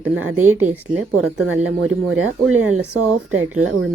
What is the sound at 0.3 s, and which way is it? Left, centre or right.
Speech, right.